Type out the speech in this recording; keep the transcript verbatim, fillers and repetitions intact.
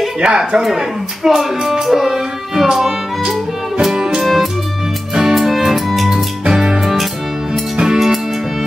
Yeah, totally.